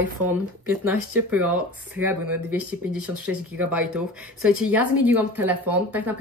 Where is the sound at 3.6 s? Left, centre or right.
Centre.